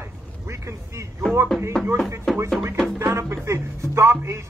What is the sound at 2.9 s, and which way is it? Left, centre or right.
Speech, right.